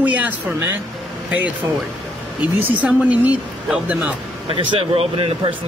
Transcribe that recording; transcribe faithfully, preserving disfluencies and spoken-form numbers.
We ask for, man? Pay it forward. If you see someone in need, help them out. Like I said, we're opening a personal.